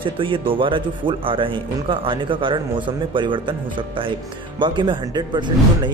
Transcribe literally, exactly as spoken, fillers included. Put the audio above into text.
तो ये दोबारा जो फूल आ रहे हैं उनका आने का कारण मौसम में परिवर्तन हो सकता है। बाकी मैं हंड्रेड परसेंट तो नहीं।